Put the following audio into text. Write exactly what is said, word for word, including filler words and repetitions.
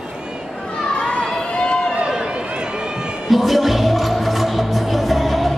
Move your hips, do your thing.